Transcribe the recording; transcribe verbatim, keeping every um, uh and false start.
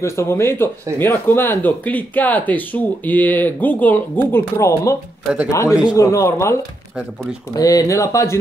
Questo momento. Sì. Mi raccomando, cliccate su eh, Google, Google Chrome, Aspetta che pulisco. anche Google Normal. Aspetta, pulisco un Eh, nella pagina.